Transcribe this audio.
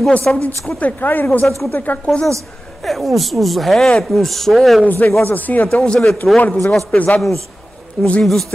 Gostava de discotecar, e ele gostava de discotecar coisas, uns rap, uns soul, uns negócios assim, até uns eletrônicos, uns negócios pesados, uns industriais.